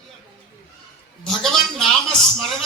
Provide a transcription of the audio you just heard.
భగవన్ నామ స్మరణ.